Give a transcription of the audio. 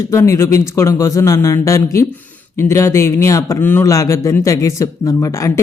నిరూపించుకోవడం కోసం నన్ను అనడానికి ఇందిరాదేవిని అపర్ణను లాగద్దని తెగేసి చెప్తుంది అనమాట. అంటే